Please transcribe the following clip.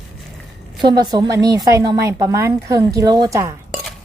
ส่วนผสมอันนี้ใส่หน่อไม้ประมาณครึ่งกิโลจ้า